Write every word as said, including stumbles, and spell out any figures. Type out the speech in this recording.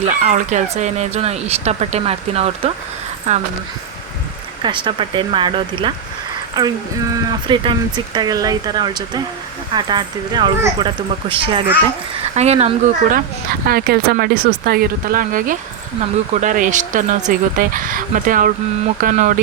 ಅವಳ ಕೆಲಸ ಏನೇ ಇದ್ದರೂ ನಾನು ಇಷ್ಟಪಟ್ಟೆ ಮಾಡ್ತೀನಿ ಹೊರತು ಕಷ್ಟಪಟ್ಟೇನು ಮಾಡೋದಿಲ್ಲ. ಅವಳು ಫ್ರೀ ಟೈಮ್ ಸಿಕ್ಕಿದಾಗೆಲ್ಲ ಈ ಥರ ಅವಳ ಜೊತೆ ಆಟ ಆಡ್ತಿದ್ದರೆ ಅವಳಿಗೂ ಕೂಡ ತುಂಬ ಖುಷಿಯಾಗುತ್ತೆ. ಹಾಗೆ ನಮಗೂ ಕೂಡ ಕೆಲಸ ಮಾಡಿ ಸುಸ್ತಾಗಿರುತ್ತಲ್ಲ, ಹಾಗಾಗಿ ನಮಗೂ ಕೂಡ ರೆಸ್ಟ್ ಅನ್ನೋದು ಸಿಗುತ್ತೆ. ಮತ್ತು ಅವಳ ಮುಖ ನೋಡಿ.